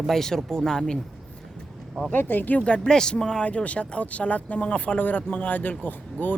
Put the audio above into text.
Supervisor po namin. Okay, thank you. God bless, mga idol. Shout out sa lahat ng mga follower at mga idol ko. Good.